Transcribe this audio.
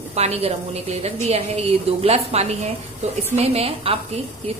पानी गर्म होने के लिए रख दिया है। ये 2 ग्लास पानी है, तो इसमें मैं आपकी ये